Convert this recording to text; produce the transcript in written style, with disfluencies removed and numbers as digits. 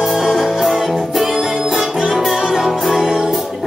I'm feeling like I'm out on my own.